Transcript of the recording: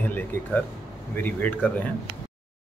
हैं लेके घर, मेरी वेट कर रहे हैं।